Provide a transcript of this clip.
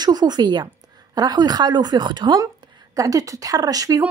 شوفوا فيا، راحوا يخالو في اختهم، قاعدة تتحرش فيهم.